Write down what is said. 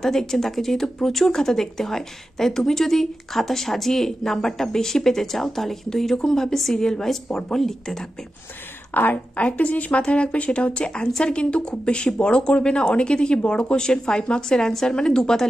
দেখছেন তাকে যেহেতু প্রচুর খাতা দেখতে হয়, তাই তুমি যদি খাতা সাজিয়ে নাম্বারটা বেশি পেতে চাও তাহলে কিন্তু এরকমভাবে সিরিয়াল ওয়াইজ পরপর লিখতে থাকবে। আর আরেকটা জিনিস মাথায় রাখবে, সেটা হচ্ছে অ্যান্সার কিন্তু খুব বেশি বড় করবে না। অনেকে দেখি বড় কোশ্চেন 5 মার্কসের অ্যান্সার মানে দু পাতা।